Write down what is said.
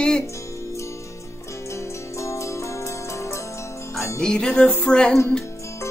I needed a friend.